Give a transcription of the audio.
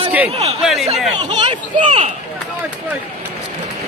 King, well in there. High foot!